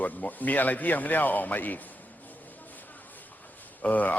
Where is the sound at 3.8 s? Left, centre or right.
Left.